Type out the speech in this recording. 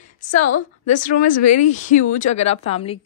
So this room is very huge. अगर आप family